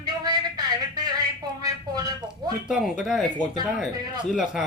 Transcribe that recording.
ยกให้ไปต่ายไปซื้อไอโฟนเลยบอกว่า ไม่ต้องก็ได้โฟนก็ได้ ซื้อราคา